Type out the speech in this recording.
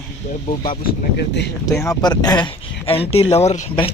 वो बाबू सुना करते हैं। तो यहाँ पर एंटी लवर।